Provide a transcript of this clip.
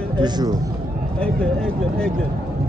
Toujours. Aigle, aigle, aigle.